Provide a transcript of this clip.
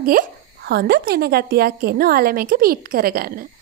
හොඳ පෙන ගතියක් එන්න ඔයාලා මේක බීට් කරගන්න.